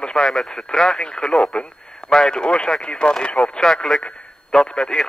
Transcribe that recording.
Weliswaar met vertraging gelopen, maar de oorzaak hiervan is hoofdzakelijk dat met ingang.